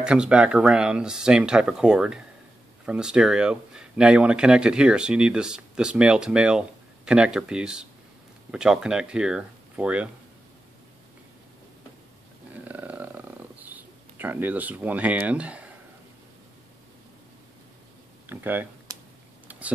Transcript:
It comes back around, the same type of cord from the stereo. Now you want to connect it here, so you need this male-to-male connector piece, which I'll connect here for you. Trying to do this with one hand. Okay. So